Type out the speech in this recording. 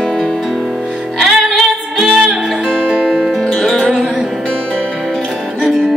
And it's been the ruin of many a